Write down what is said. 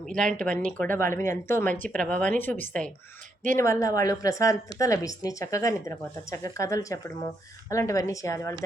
ఇలాంటివన్నీ కూడా వాళ్ళ మీద ఎంతో మంచి ప్రభావాన్ని చూపిస్తాయి. దీనివల్ల వాళ్ళు ప్రశాంతత లభిస్తుంది, చక్కగా నిద్రపోతారు. చక్కగా కథలు చెప్పడము అలాంటివన్నీ చేయాలి. వాళ్ళు.